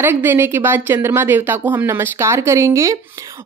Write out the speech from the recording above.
अर्घ देने के बाद चंद्रमा देवता को हम नमस्कार करेंगे।